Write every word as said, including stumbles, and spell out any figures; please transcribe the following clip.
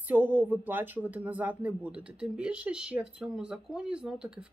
Цього виплачувати назад не будете. Тим більше ще в цьому законі, знов таки,